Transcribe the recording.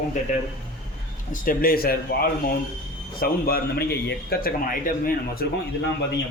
Home theatre, stabiliser, wall mount, sound bar, இந்த மாதிரி எக்கச்சக்கமான ஐட்டமுமே நம்ம வச்சுருக்கோம். இதெல்லாம் பார்த்தீங்க.